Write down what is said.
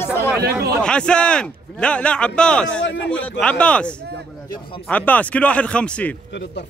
حسن، لا لا، عباس عباس عباس، كل واحد 50.